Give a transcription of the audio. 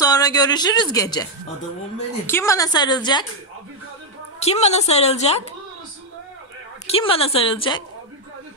Sonra görüşürüz gece. Adamım benim. Kim bana sarılacak? Kim bana sarılacak? Kim bana sarılacak?